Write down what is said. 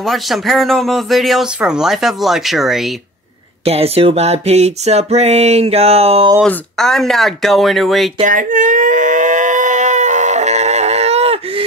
Watch some paranormal videos from Life of Luxury. Guess who bought pizza Pringles? I'm not going to eat that.